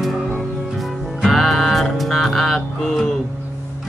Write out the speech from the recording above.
Karena aku.